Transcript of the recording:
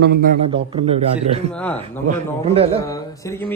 എന്നാണ് ഡോക്ടറിന്റെ ഒരു ആഗ്രഹം. നമ്മൾ ശരിക്കും.